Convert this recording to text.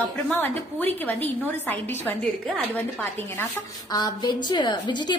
அப்புறமா வந்து பூரிக்கு வந்து இன்னொரு சைட் டிஷ் வந்து இருக்கு. அது வந்து பாத்தீங்கன்னா வெஜிடபிள்.